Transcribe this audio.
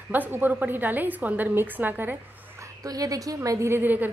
बस ऊपर ऊपर ही डालें, इसको अंदर मिक्स ना करें। तो ये देखिए मैं धीरे धीरे करके।